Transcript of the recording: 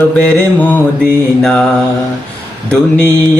আরবের মদিনা। দুনিয়া।